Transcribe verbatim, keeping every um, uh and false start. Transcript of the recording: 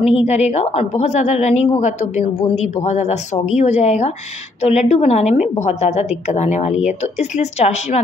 नहीं करेगा और बहुत ज़्यादा रनिंग होगा तो बूंदी बहुत ज़्यादा सॉगी हो जाएगा, तो लड्डू बनाने में बहुत ज़्यादा दिक्कत आने वाली है। तो इसलिए चाशनी।